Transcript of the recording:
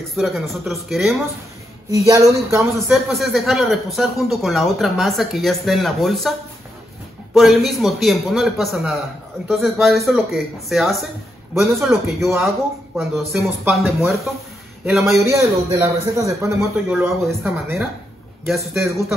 Textura que nosotros queremos. Y ya lo único que vamos a hacer pues es dejarla reposar junto con la otra masa que ya está en la bolsa por el mismo tiempo, no le pasa nada. Entonces eso es lo que se hace. Bueno, eso es lo que yo hago cuando hacemos pan de muerto. En la mayoría de las recetas de pan de muerto yo lo hago de esta manera. Ya si ustedes gustan.